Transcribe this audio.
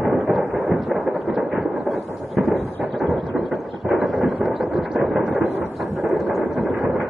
(no speech)